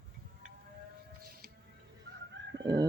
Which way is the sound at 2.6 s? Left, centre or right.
Centre.